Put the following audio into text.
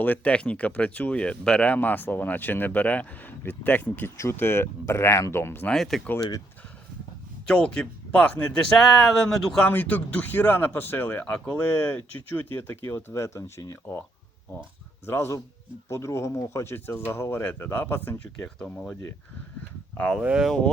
Коли техніка працює, бере масло вона чи не бере, від техніки чути брендом. Знаєте, коли від тьолки пахне дешевими духами і так духіра напашили, а коли чуть-чуть є такі от витончені, о, зразу по-другому хочеться заговорити, да, пацанчуки, хто молоді. Але от.